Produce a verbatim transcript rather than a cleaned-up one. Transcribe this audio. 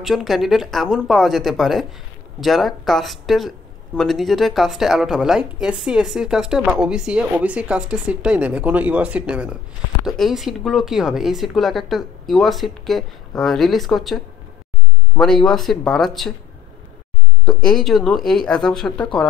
জন candidate এমন পাওয়া যেতে পারে যারা কাস্টের, মানে নিজেদের কাস্টে অ্যালট হবে, লাইক এসসি এসসির কাস্টে বা OBC A OBC কাস্টের সিটটাই নেবে, কোনো ইউআর সিট নেবে না। তো এই সিটগুলো কী হবে? এই সিটগুলো এক একটা ইউআর সিটকে রিলিজ করছে, মানে ইউআর সিট বাড়াচ্ছে। তো এই জন্য এই অ্যাজামশনটা করা।